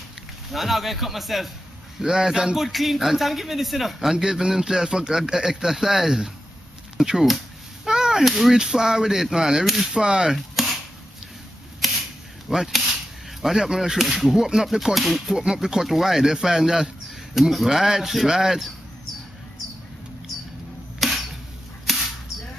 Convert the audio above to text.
No, I'm not gonna cut myself. Right, it's a good clean cut I'm giving this, you know. And giving himself a exercise. True. Ah, you reach far with it, man. You reach far. What? What happened? Open up the cut, open up the cut wide. They find that. Right, right.